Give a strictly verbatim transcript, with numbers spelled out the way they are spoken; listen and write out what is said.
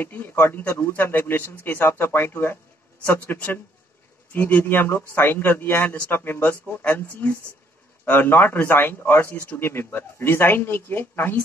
According the rules and regulations के हिसाब से अपॉइंट हुआ है। सब्सक्रिप्शन फी दे दिया हम लोग, साइन कर दिया है list of members को। And cease not resign or cease to be member, resign नहीं किए ना ही।